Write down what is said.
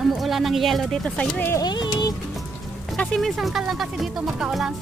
Umuulan ng yelo dito sa UAE. Kasi minsan ka lang kasi dito magkaulan.